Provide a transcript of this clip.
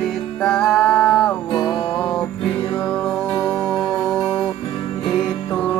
Tawo pilu itu.